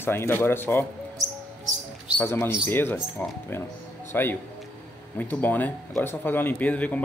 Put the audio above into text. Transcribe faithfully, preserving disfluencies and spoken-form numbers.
Saindo, agora é só fazer uma limpeza, ó, tá vendo? Saiu. Muito bom, né? Agora é só fazer uma limpeza e ver como